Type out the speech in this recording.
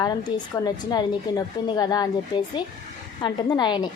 తీసుకొని వచ్చింది, అది నీకు నొప్పింది కదా అని చెప్పేసి అంటుంది నయని.